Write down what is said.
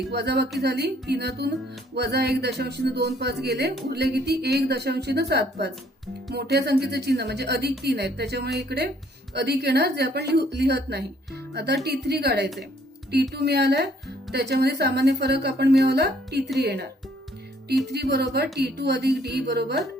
वजाबाकी झाली, तीनातून वजा 1.25 गेले, उरले किती? 1.75. मोठ्या संख्येचं चिन्ह म्हणजे अधिक तीन आहेत, त्याच्यामुळे इकडे अधिक येणार, जे आपण लिहत नाही. आता T3 काढायचंय. T2 मिळालाय, त्याच्यामध्ये सामान्य फरक आपण मिळवला, T3 येणार. T3 बरोबर T2 अधिक डी बरोबर.